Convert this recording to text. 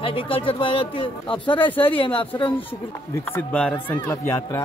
Agriculture वाले افسر ٲسۍ سٲری، أمۍ افسرن शुक्र। विकसित भारत संकल्प यात्रा।